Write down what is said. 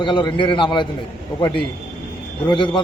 పథకాలు రెండే రెండు అమలు అవుతున్నాయి. ఒకటి గృహజ్యోతి.